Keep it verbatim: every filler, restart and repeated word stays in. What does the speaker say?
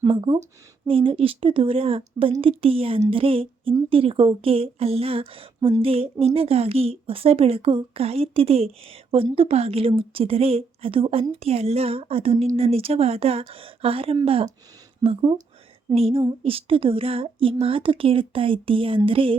ಮಗು, ನೀನು ಇಷ್ಟು ದೂರ ಬಂದಿದ್ದೀಯ ಅಂದರೆ ಹಿಂತಿರುಗೋಕೆ ಅಲ್ಲ, ಮುಂದೆ ನಿನಗಾಗಿ ಹೊಸ ಬೆಳಕು ಕಾಯುತ್ತಿದೆ. ಒಂದು ಬಾಗಿಲು ಮುಚ್ಚಿದರೆ ಅದು ಅಂತ್ಯ ಅಲ್ಲ, ಅದು ನಿನ್ನ ನಿಜವಾದ ಆರಂಭ. ಮಗು, ನೀನು ಇಷ್ಟು ದೂರ ಈ ಮಾತು ಕೇಳುತ್ತಾ ಇದ್ದೀಯಾ ಅಂದರೆ.